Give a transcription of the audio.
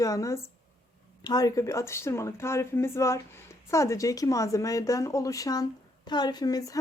Harika bir atıştırmalık tarifimiz var. Sadece iki malzemeden oluşan tarifimiz.